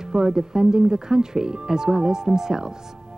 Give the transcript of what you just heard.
For defending the country as well as themselves.